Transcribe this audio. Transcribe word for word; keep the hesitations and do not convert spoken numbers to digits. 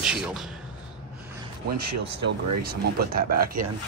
Shield. Windshield's still grease. I'm gonna put that back in.